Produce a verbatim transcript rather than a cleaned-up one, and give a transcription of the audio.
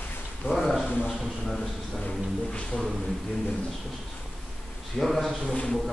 Todas las demás consonantes que están oyendo es por donde entienden las cosas. Si yo hablase solo con boca.